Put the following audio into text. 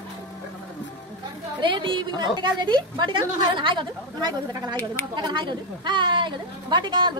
Ready, girl ready, birthday girl hi गर्दै, high गर्दै, काकालाई high गर्दै, काकालाई हाई गर्दै, हाई गर्दै, बर्थडे गर्ल।